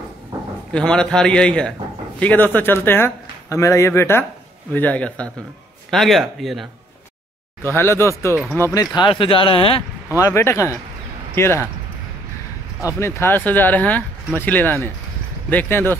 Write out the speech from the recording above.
क्योंकि हमारा थार यही है। ठीक है दोस्तों चलते हैं, और मेरा ये बेटा भी जाएगा साथ में। कहाँ गया ये ना। तो हेलो दोस्तों, हम अपनी थार से जा रहे हैं। हमारा बेटा कहाँ है? ये रहा। अपनी थार से जा रहे हैं मछली लाने। देखते हैं दोस्तों।